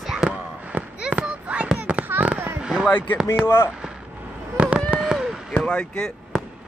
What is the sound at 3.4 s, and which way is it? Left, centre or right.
Speech, left.